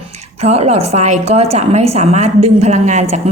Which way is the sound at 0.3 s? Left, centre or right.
Right.